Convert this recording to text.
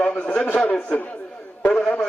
Bize müsaade etsin. O da hemen.